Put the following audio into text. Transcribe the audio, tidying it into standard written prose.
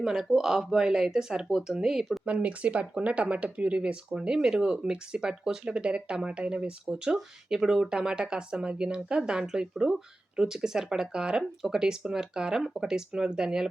మనకు half boil అయితే సరిపోతుంది. ఇప్పుడు మనం మిక్సీ పట్టుకున్న టమాటా ప్యూరీ వేసుకోండి. మీరు మిక్సీ పట్టుకోవచ్చు, లేకపోతే డైరెక్ట్ టమాటా అయినా వేసుకోవచ్చు. ఇప్పుడు టమాటా కాస్త మగ్గినాక దాంట్లో ఇప్పుడు రుచికి సరిపడా కారం, 1 టీ స్పూన్ వరకు కారం, 1 టీ స్పూన్ వరకు ధనియాల.